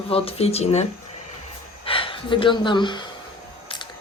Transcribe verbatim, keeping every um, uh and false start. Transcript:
W odwiedziny. Wyglądam.